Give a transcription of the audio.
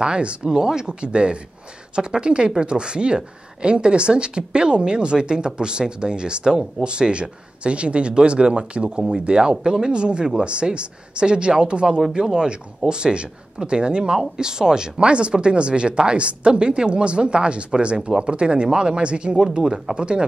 Lógico que deve. Só que para quem quer hipertrofia, é interessante que pelo menos 80% da ingestão, ou seja, se a gente entende 2 gramas quilo como ideal, pelo menos 1,6 seja de alto valor biológico, ou seja, proteína animal e soja. Mas as proteínas vegetais também têm algumas vantagens. Por exemplo, a proteína animal é mais rica em gordura, a proteína